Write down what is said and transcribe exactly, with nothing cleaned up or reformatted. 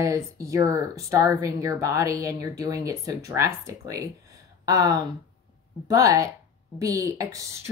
you're starving your body and you're doing it so drastically. Um, but be extremely